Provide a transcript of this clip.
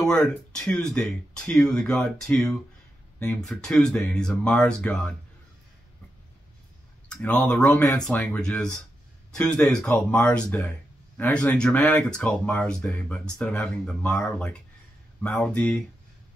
The word Tuesday, Tiu, the god Tiu, named for Tuesday, and he's a Mars god. In all the Romance languages, Tuesday is called Mars Day. And actually, in Germanic, it's called Mars Day, but instead of having the Mar, like Maudi,